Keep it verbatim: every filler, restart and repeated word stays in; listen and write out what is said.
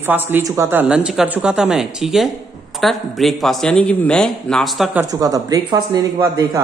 Breakfast ले चुका था, लंच कर चुका था मैं, ठीक है। आफ्टर ब्रेकफास्ट यानी कि मैं नाश्ता कर चुका था। ब्रेकफास्ट लेने के बाद देखा।